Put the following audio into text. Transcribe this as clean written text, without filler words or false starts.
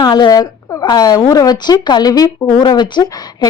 ஊற வச்சு கழுவி ஊற வச்சு.